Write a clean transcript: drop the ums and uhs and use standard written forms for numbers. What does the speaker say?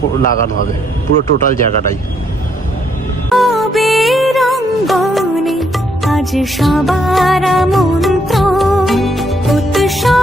লাগানো হবে পুরো টোটাল জায়গাটাই। অঙ্গনে আজ সবার আমন্ত্রণ। উৎসব।